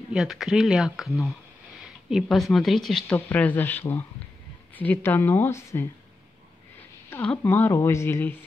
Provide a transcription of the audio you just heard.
И открыли окно. И посмотрите, что произошло. Цветоносы обморозились.